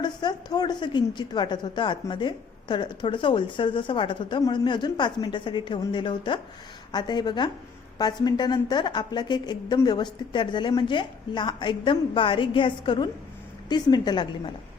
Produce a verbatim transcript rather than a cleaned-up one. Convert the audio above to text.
थोडंसं थोडंसं किंचित वाटत होतं आतमध्ये, थोडं थोडंसं ओलसर जसं वाटत होतं, म्हणून मी अजून पाच मिनटासाठी ठेवून दिलं होतं. आता हे बघा, पाच मिनटानंतर आपला केक एकदम व्यवस्थित तयार झाला. म्हणजे ला एकदम बारीक गॅस करून तीस मिनटं लागली मला.